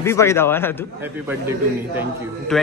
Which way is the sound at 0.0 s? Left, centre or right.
Centre.